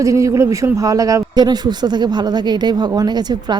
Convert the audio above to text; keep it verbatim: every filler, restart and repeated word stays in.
জিনিসগুলো ভীষণ ভালো লাগে, আর যেন সুস্থ থাকে, ভালো থাকে, এটাই ভগবানের কাছে।